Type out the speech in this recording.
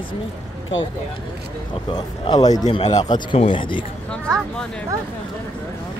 اسمي كوثر. Okay. الله يديم علاقتكم ويهديكم. 5 8.